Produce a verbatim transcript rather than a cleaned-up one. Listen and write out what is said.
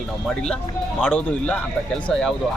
ನಾವು ಮಾಡಿಲ್ಲ, ಮಾಡೋದು ಇಲ್ಲ. ಅಂತ ಕೆಲಸ ಯಾವುದು.